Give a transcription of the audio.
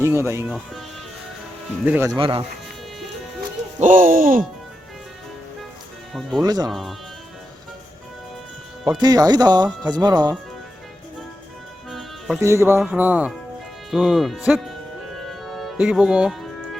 잉어다, 잉어. 내려가지 마라. 오! 막 놀래잖아. 박태희 아니다. 가지 마라. 박태희 여기 봐. 하나, 둘, 셋. 여기 보고.